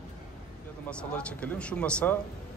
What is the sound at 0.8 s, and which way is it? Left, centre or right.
Speech, centre.